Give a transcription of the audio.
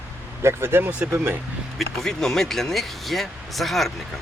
Як ведемо себе ми. Відповідно, ми для них є загарбниками.